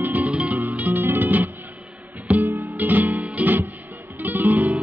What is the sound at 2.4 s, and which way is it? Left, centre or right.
Music, right.